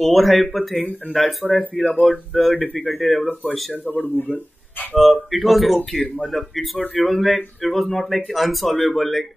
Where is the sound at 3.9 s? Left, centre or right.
Left.